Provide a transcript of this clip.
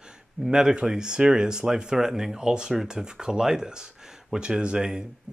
Medically serious, life-threatening ulcerative colitis, which is a